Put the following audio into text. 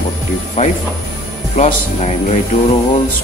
45 plus 9 by 2 ର whole.